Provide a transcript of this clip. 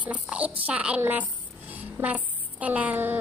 Mas pait siya and mas kanang.